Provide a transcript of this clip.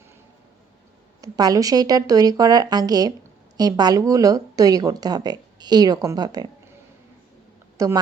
বালুশাহিটা তৈরি করার আগে এই বালুগুলো তৈরি করতে হবে এই রকমভাবে। তো।